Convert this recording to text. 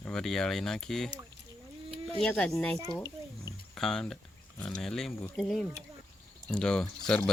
વરિયાળી નાખી. એક જ નાખ્યો. ખાંડ અને લીંબુ. લીંબુ. જો શરબત.